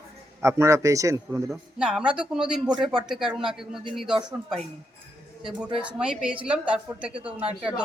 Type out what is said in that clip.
আপনারা পেয়েছেন কোনোদিনও? না, আমরা তো কোনোদিন ভোটের পর থেকে আর ওনাকে কোনোদিনই দর্শন পাইনি। সে ভোটের সময়ই পেয়েছিলাম, তারপর থেকে তো ওনাকে আর।